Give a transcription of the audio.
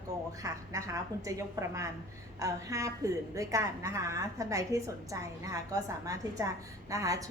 โกค่ะนะคะคุณจะยกประมาณ5ผืนด้วยกันนะคะท่านใดที่สนใจนะคะก็สามารถที่จะนะคะ